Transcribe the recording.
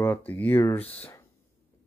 Throughout the years.